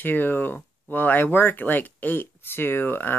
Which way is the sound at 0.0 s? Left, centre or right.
Left.